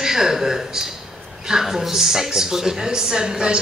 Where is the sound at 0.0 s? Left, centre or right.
Centre.